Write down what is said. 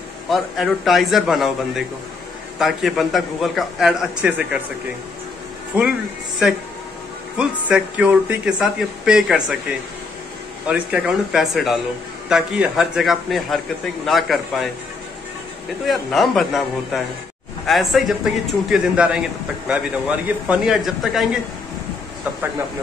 और एडवर्टाइजर बनाओ बंदे को, ताकि ये बंदा गूगल का ऐड अच्छे से कर सके, फुल सिक्योरिटी के साथ ये पे कर सके। और इसके अकाउंट में पैसे डालो ताकि ये हर जगह अपने हरकतें ना कर पाए। नहीं तो यार नाम बदनाम होता है। ऐसा ही जब तक ये चूतिए जिंदा रहेंगे तब तक मैं भी रहूंगा, और ये फनी ऐड जब तक आएंगे तब तक मैं अपने।